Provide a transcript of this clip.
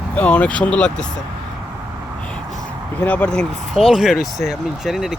অনেক সুন্দর লাগতেছে। এখানে আবার দেখেন কি ফল হয়ে রয়েছে, আমি জানি না এটা।